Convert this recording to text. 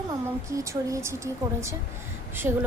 মাম্মাম কী ছড়িয়ে ছিটিয়ে করেছে সেগুলো।